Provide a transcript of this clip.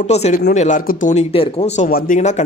Photos எடுக்கணும்னு எல்லாருக்கும் தோணிக்கிட்டே இருக்கும். ஸோ வந்தீங்கன்னா.